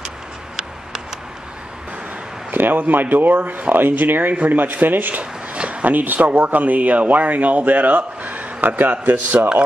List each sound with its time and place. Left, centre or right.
2.5 s speech: right
5.2 s a sound: right
6.3 s speech: right